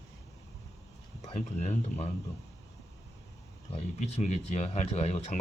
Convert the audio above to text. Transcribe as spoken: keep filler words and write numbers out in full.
파임도 내는 도 많은 도. 자, 이 삐침이겠지요. 하나 제가 이거.